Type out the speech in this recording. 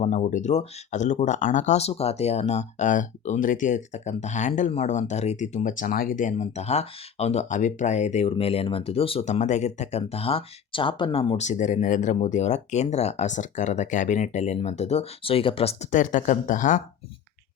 ಹೂಡಿದ್ರು. ಅದರಲ್ಲೂ ಕೂಡ ಹಣಕಾಸು ಖಾತೆಯನ್ನು ಒಂದು ರೀತಿಯಾಗಿರ್ತಕ್ಕಂಥ ಹ್ಯಾಂಡಲ್ ಮಾಡುವಂತಹ ರೀತಿ ತುಂಬ ಚೆನ್ನಾಗಿದೆ ಅನ್ನುವಂತಹ ಒಂದು ಅಭಿಪ್ರಾಯ ಇದೆ ಇವ್ರ ಮೇಲೆ ಅನ್ನುವಂಥದ್ದು. ಸೊ ತಮ್ಮದೇ ಆಗಿರ್ತಕ್ಕಂತಹ ಛಾಪನ್ನು ಮೂಡಿಸಿದ್ದಾರೆ ನರೇಂದ್ರ ಮೋದಿಯವರ ಕೇಂದ್ರ ಸರ್ಕಾರದ ಕ್ಯಾಬಿನೆಟಲ್ಲಿ ಅನ್ನುವಂಥದ್ದು. ಸೊ ಈಗ ಪ್ರಸ್ತುತ ಇರ್ತಕ್ಕಂತಹ.